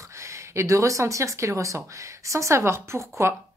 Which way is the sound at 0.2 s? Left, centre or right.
Right.